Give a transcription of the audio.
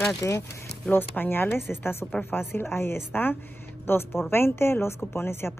De los pañales está súper fácil, ahí está, 2 por 20, los cupones se aplican.